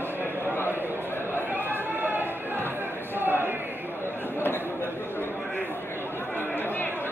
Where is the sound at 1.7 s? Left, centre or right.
Right.